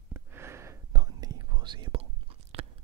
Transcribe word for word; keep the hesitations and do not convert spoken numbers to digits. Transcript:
Not in the foreseeable.